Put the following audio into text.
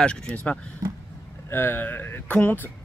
Que tu n'est pas, compte.